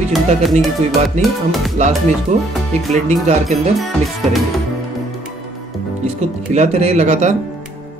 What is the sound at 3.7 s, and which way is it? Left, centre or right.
Music, centre.